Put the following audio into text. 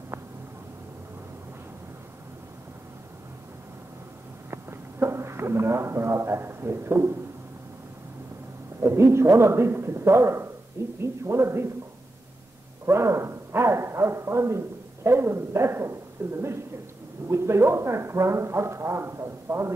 So, the Maharal asks here too. If each one of these Kesarim, each one of these crowns has corresponding kalim vessels in the Mishkan, which they also have crowns, how come corresponding